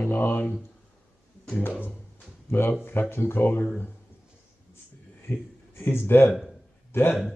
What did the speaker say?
On, you know, well, Captain Kohler, he's dead. Dead?